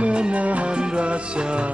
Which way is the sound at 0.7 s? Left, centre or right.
Right.